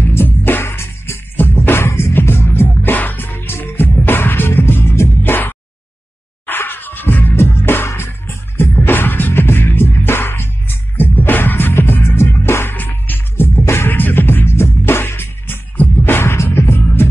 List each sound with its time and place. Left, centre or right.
0.0 s music: left